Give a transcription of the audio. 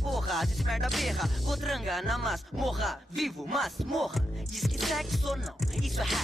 Porra, diz merda berra, gotranga na mas, morra, vivo, mas morra. Diz que sexo não, isso é.